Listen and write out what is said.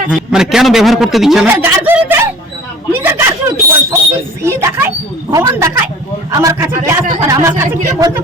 মানে কেন ব্যবহার করতে দিচ্ছে না? নিজের গাড় জুড়িতে শক্তি ই দেখায়, ভ্রমণ দেখায়, আমার কাছে কে আসতে পারে, আমার কাছে কে বলতে।